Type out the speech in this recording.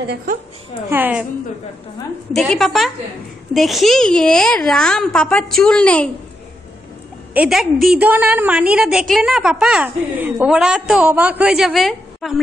দেখো, হ্যাঁ দেখি পাপা, দেখি। এ রাম, পাপার চুল নেই। এ দেখ, দিদন আর মানিরা দেখলে না পাপা, ওরা তো অবাক হয়ে যাবে। আমরা।